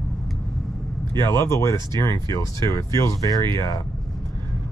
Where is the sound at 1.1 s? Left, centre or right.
Left.